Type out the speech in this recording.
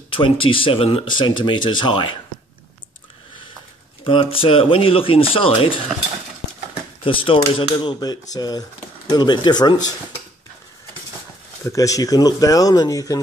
27 centimeters high. But when you look inside, the story is a little bit different, because you can look down and you can